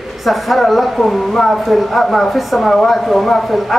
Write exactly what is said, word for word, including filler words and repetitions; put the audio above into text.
Sakhara lakum maa fi maa fi samaawaati wamaa fi.